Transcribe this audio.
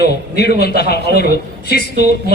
ನೀಡುವಂತಹ ಅವರು ಶಿಸ್ತು.